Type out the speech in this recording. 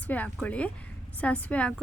ಸಾಸಿವೆ ಹಾಕ್ಕೊಳ್ಳಿ. ಸಾಸಿವೆ.